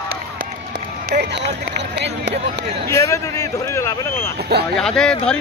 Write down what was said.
ଏବେ ଧରିଦେଲା ବେଲେ ଗଲା। ହଁ, ଇହାଦେ ଧରି।